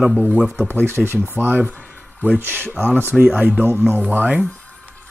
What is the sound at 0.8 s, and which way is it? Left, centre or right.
Speech, right.